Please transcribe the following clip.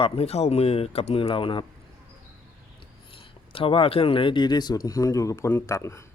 รับให้เข้ามือกับมือเรานะครับ ถ้าว่าเครื่องไหนดีที่สุดมันอยู่กับคนตัด